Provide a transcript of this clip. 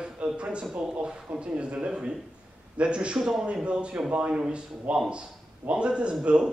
A principle of continuous delivery that you should only build your binaries once. Once it is built,